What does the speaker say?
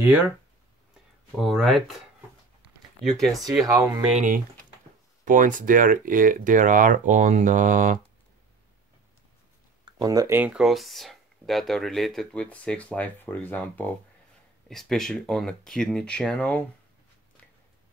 Here, all right, you can see how many points there are on the ankles that are related with sex life, for example, especially on the kidney channel.